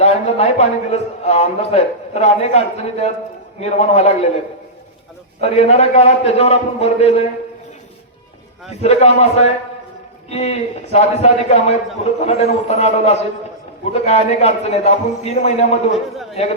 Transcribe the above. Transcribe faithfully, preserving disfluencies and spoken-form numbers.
डाळिंबला नाही पाणी दिलं आमदार साहेब, तर अनेक अडचणी त्यात निर्माण व्हायला लागलेल्या आहेत. तर येणाऱ्या काळात त्याच्यावर आपण भर द्यायचंय. तिसरं काम असं आहे की साधी साधी काम आहेत. कुठं तलाट्यानं उतारा अडवला असेल, कुठं काय अनेक अडचणी आहेत. आपण तीन महिन्यामधून एकदा.